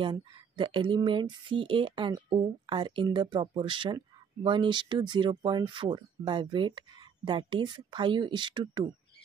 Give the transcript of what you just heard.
The elements Ca and O are in the proportion 1:0.4 by weight, that is 5:2.